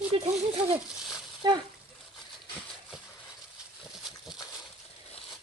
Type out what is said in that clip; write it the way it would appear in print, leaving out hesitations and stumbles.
이제 정신 차려. 야.